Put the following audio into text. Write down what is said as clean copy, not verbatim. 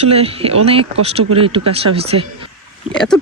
আসলে অনেক কষ্ট করে একটু আসা হয়েছে। এত।